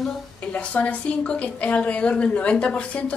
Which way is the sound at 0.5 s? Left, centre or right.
Left.